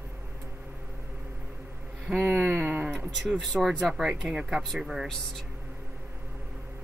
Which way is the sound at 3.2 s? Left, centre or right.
Centre.